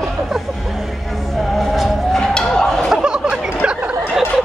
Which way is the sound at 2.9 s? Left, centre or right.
Centre.